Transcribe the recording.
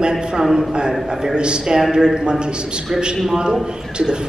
Went from a very standard monthly subscription model to the